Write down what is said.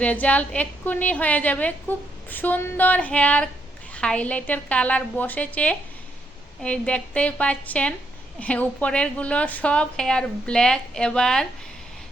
Result এক্ষুনি হয়ে যাবে। খুব সুন্দর হেয়ার হাইলাইটের কালার বসেছে, এই দেখতেই পাচ্ছেন। উপরেরগুলো সব হেয়ার ব্ল্যাক। এবার।